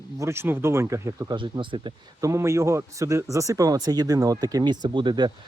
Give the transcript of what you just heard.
Вручну в долоньках, як то кажуть, носити. Тому ми його сюди засипемо. Це єдине от таке місце буде, де.